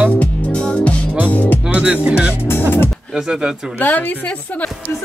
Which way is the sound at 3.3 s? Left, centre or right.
Centre.